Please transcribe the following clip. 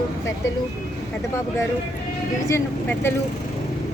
పెద్దలు పెద్దబాబు గారు, డివిజన్ పెద్దలు.